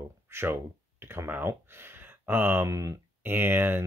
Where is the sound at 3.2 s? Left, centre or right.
Right.